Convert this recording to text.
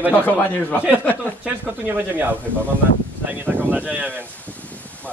Lokowanie już mam. Ciężko tu nie będzie miał chyba, mam przynajmniej taką nadzieję, więc.